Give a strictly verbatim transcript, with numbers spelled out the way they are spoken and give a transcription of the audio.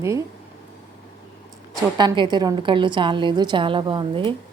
చూడటానికైతే రెండు కళ్ళు చాలలేదు, చాలా బాగుంది.